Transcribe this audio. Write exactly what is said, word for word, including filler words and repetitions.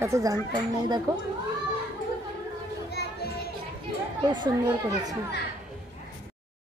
কাছে জানতাম না। দেখো খুব সুন্দর করেছে।